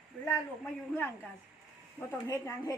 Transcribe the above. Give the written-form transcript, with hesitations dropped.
เวลาลูกมาอยู่เฮือนก็บ่ต้องเฮ็ดหยังเฮ็ด